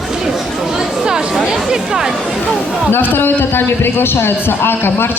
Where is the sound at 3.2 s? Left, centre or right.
Left.